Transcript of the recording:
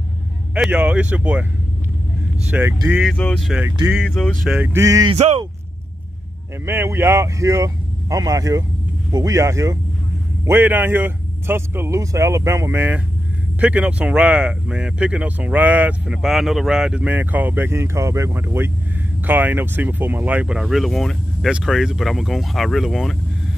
Hey y'all, it's your boy, Shaq Diesel, Shaq Diesel, Shaq Diesel. And man, we out here. I'm out here. Well, we out here. Way down here, Tuscaloosa, Alabama, man. Picking up some rides, man. Picking up some rides. Finna buy another ride. This man called back. He ain't called back. We have to wait. Car I ain't never seen before in my life, but I really want it. That's crazy, but I'm gonna go. I really want it.